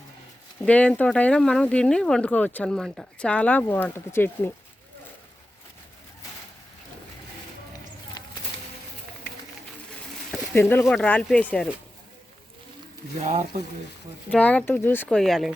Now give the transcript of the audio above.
దేనితోటైనా మనం దీన్ని వండుకోవచ్చు అనమాట. చాలా బాగుంటుంది చట్నీ. పిందెలు కూడా రాలిపేశారు, జాగ్రత్తగా చూసుకోవాలి.